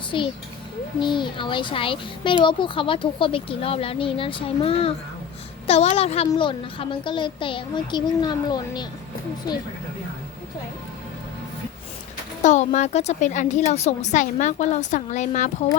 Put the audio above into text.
สิ นี่เอาไว้ใช้ ไม่รู้ว่าพูดคำว่าทุกคนไปกี่รอบแล้วนี่น่าใช้มาก แต่ว่าเราทำหล่นนะคะ มันก็เลยแตกเมื่อกี้เพิ่งทำหล่นเนี่ยดูสิ ต่อมาก็จะเป็นอันที่เราสงสัยมากว่าเราสั่งอะไรมา เพราะว่า